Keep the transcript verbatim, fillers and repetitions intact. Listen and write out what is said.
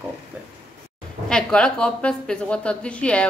Coop. Ecco, la Coop ha speso quattordici euro.